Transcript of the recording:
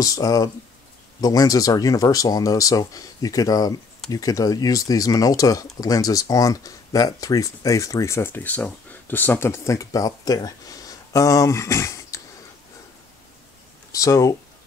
The lenses are universal on those, so you could use these Minolta lenses on that A350. So just something to think about there. So